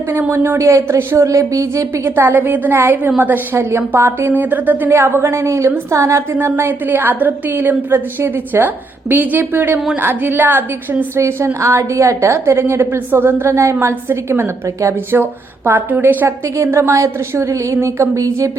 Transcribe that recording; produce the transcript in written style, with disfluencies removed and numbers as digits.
മുന്നോടിയായി തൃശൂരിലെ ബിജെപിക്ക് തലവേദനയായി വിമതശല്യം. പാർട്ടി നേതൃത്വത്തിന്റെ അവഗണനയിലും സ്ഥാനാർത്ഥി നിർണയത്തിലെ അതൃപ്തിയിലും പ്രതിഷേധിച്ച് ബിജെപിയുടെ മുൻ ജില്ലാ അധ്യക്ഷൻ ശ്രീശൻ ആര്യാട്ട് തെരഞ്ഞെടുപ്പിൽ സ്വതന്ത്രനായി മത്സരിക്കുമെന്ന് പ്രഖ്യാപിച്ചു. പാർട്ടിയുടെ ശക്തി കേന്ദ്രമായ തൃശൂരിൽ ഈ നീക്കം ബിജെപി.